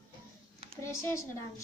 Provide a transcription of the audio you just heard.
Preses grans.